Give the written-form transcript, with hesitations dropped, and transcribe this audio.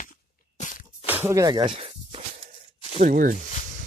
Look at that, guys. It's pretty weird.